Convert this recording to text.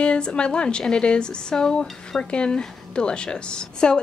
Is my lunch, and it is so freaking delicious. So